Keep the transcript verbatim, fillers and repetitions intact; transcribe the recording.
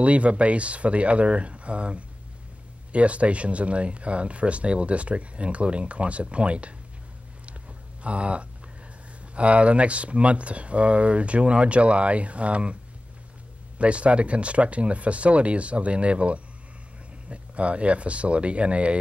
Leave a base for the other uh, air stations in the uh, First Naval District, including Quonset Point. Uh, uh, the next month, uh, June or July, um, they started constructing the facilities of the Naval uh, Air Facility, N A A.